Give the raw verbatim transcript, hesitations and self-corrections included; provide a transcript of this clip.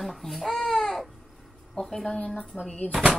Anak mo. Okay lang yan, anak. Magiging strong.